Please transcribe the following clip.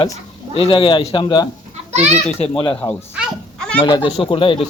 এই জায়গায় আইসা আমরা, এই যে হচ্ছে ময়লার হাউস, ময়লার যে চকলটা এটা।